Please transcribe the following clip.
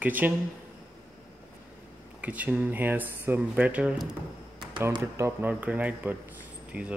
Kitchen. Kitchen has some better countertop, not granite, but these are.